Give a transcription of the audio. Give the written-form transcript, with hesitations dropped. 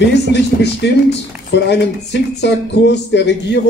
Wesentlichen bestimmt von einem Zickzackkurs der Regierung.